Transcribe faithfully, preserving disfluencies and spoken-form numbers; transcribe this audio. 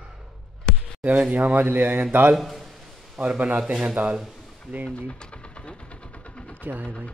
चलें जी, हम आज ले आए हैं दाल और बनाते हैं दाल। लें जी, क्या है भाई?